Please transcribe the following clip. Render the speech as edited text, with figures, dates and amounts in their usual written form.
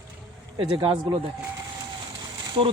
এই যে গাছগুলো দেখেন।